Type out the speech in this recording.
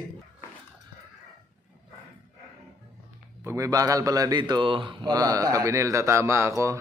Pag may bakal pala dito, mga kabinil, tatama ako.